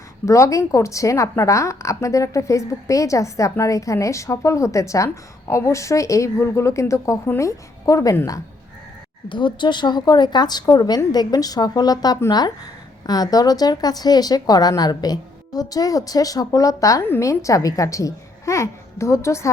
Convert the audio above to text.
Blogging করছেন, আপনারা আপনাদের একটা ফেসবুক পেজ আছে, আপনারা এখানে সফল হতে চান, অবশ্যই এই ভুলগুলো কিন্তু কখনোই করবেন না। ধৈর্য সহকারে কাজ করবেন, দেখবেন সফলতা আপনার দরজার কাছে এসে কড়া নাড়বে। ধৈর্যই হচ্ছে সফলতার মেন চাবিকাঠি। হ্যাঁ, ধৈর্য।